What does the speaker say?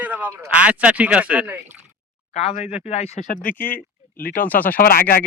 আচ্ছা ঠিক আছে। কাজ এই যে প্রায় শেষের দিকে, লিটন চাচা সবার আগে আগে।